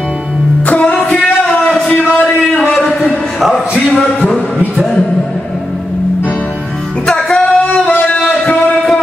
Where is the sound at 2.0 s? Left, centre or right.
Centre.